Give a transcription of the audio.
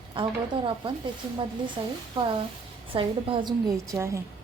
अगोदर आपण त्याची मधली साईड भाजून घ्यायची आहे.